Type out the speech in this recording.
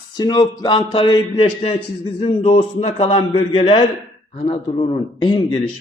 Sinop ve Antalya'yı birleştiren çizginin doğusunda kalan bölgeler Anadolu'nun en geniş